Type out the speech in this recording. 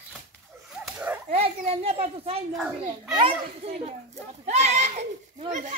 Ei, Guilherme, não é pra tu sair não, Guilherme. Não é pra tu sair não. Não é pra tu ficar. Não,